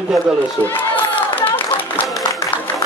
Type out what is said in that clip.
Olimpia Goleszów.